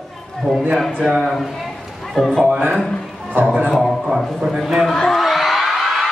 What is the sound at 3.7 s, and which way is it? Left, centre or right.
Speech, centre.